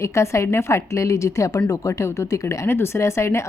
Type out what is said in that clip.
एका साईडने फाटलेली जिथे आपण डोकं ठेवतो तिकडे आणि दुसऱ्या साईडने.